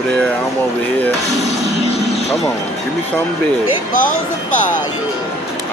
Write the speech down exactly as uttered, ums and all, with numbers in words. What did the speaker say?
There, I'm over here. Come on, give me something big. Big balls of fire.